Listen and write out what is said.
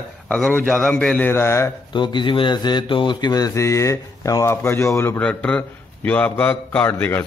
अगर वो ज़्यादा एम्पेयर ले रहा है तो किसी वजह से, तो उसकी वजह से ये आपका जो ओवरलोड प्रोटेक्टर जो आपका काट देगा।